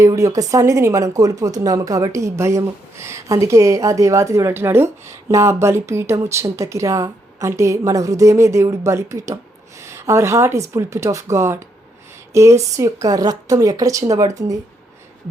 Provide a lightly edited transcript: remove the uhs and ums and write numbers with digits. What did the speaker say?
దేవుడి యొక్క సన్నిధిని మనం కోల్పోతున్నాము కాబట్టి ఈ భయము. అందుకే ఆ దేవాతి దేవుడు అంటున్నాడు, నా బలిపీఠము చెంతకిరా. అంటే మన హృదయమే దేవుడి బలిపీఠం. Our heart is pulpit of God. ఏసు యొక్క రక్తం ఎక్కడ చిందబడుతుంది?